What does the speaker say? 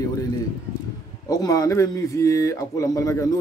O de ye ne ye. O tuma ne bɛ min f'i ye a ko la, n balimakɛ, n'o.